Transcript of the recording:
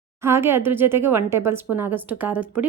ಹಾಗೆ ಅದ್ರ ಜೊತೆಗೆ 1 ಟೇಬಲ್ ಸ್ಪೂನ್ ಆಗೋಷ್ಟು ಖಾರದ ಪುಡಿ.